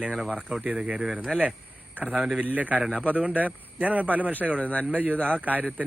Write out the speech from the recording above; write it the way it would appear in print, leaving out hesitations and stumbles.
അങ്ങനെ വർക്കൗട്ട് ചെയ്ത് കയറി വരുന്നത് അല്ലേ? കർത്താവിന്റെ വലിയ കാരണം. അപ്പൊ അതുകൊണ്ട് ഞാൻ പല മനുഷ്യരോട് നന്മ ചെയ്ത് ആ കാര്യത്തിന്.